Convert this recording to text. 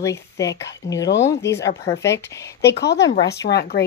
Really thick noodle. These are perfect. They call them restaurant grade.